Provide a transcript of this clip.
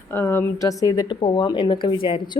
Dress ചെയ്തിട്ട് പോവാം എന്നൊക്കെ വിചാരിച്ചു.